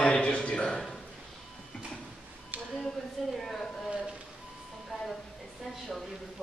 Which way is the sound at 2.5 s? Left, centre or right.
Right.